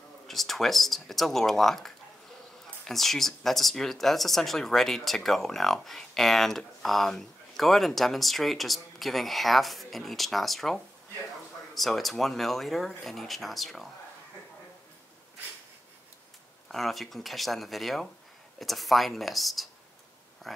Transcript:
Just twist. It's a Luer lock. And that's essentially ready to go now. And go ahead and demonstrate just giving half in each nostril. So it's 1 milliliter in each nostril. I don't know if you can catch that in the video. It's a fine mist.